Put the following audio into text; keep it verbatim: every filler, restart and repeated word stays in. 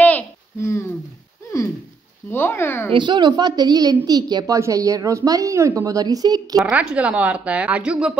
Mmm. Mm. Buone! E sono fatte di lenticchie, poi c'è il rosmarino, i pomodori secchi. Braccio della morte. Aggiungo